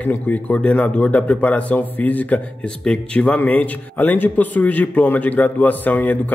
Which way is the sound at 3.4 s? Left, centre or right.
Left.